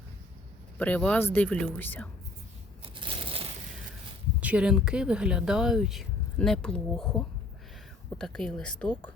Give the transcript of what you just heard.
При вас дивлюся. Черенки виглядають неплохо. Отакий листок.